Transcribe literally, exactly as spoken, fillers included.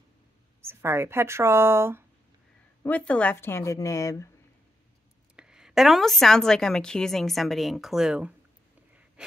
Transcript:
Safari Petrol with the left-handed nib. That almost sounds like I'm accusing somebody in Clue.